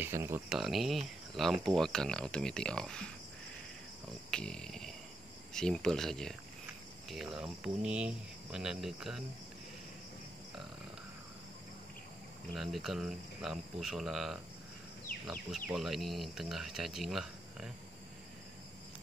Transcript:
Kan kotak ni, lampu akan automatic off. Okey, simple saja. Okey, lampu ni menandakan lampu solar, lampu spotlight ni tengah charging lah.